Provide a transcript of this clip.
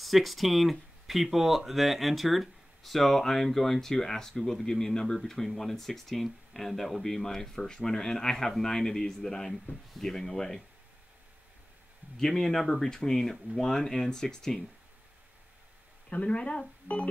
16 people that entered. So I'm going to ask Google to give me a number between 1 and 16, and that will be my first winner. And I have 9 of these that I'm giving away. Give me a number between 1 and 16. Coming right up.